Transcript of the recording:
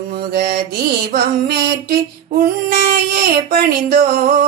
முக தீபம் ஏற்றி உன்னையே பணிந்தோ.